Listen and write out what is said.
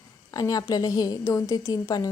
आणि आपल्याला हे 2 ते 3 पाणी.